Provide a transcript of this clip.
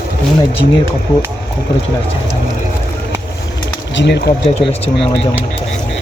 এটা মনে হয় জিনের কপরে চলে আসছে, জিনের কবজায় চলে আসছে মনে হয় আমার যেমন হচ্ছে।